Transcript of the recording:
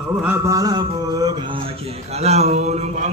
Bala fo ka cɛkalaw.